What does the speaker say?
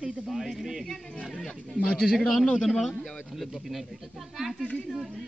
माचीस इकडे आणलं होतं ना बाळा?